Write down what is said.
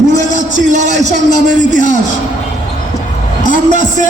ভুলে যাচ্ছি লড়াই সংগ্রামের ইতিহাস। আমরা।